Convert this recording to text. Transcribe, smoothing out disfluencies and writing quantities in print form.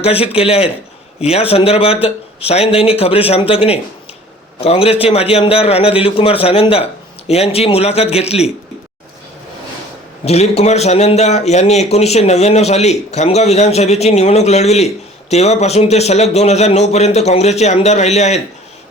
प्रकाशित केले आहेत. या संदर्भात सायन दैनिक खबरे शामतकने काँग्रेसचे माजी आमदार राणा दिलीपकुमार सानंदा यांची मुलाखत घेतली. दिलीपकुमार सानंदा यांनी 1999 साली खामगाव विधानसभेची निवडणूक लढविली. तेव्हापासून ते सलग 2009पर्यंत काँग्रेसचे आमदार राहिले आहेत.